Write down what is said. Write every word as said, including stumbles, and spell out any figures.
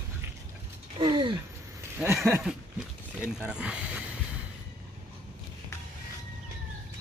Sen karak.